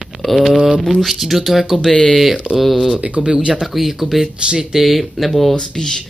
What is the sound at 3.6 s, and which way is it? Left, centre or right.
Speech, centre.